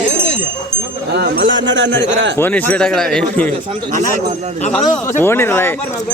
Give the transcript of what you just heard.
మళ్ళా అన్నాడు అన్నాడు ఇక్కడ. ఫోన్ ఇచ్చి అక్కడ ఫోన్ రాయ్.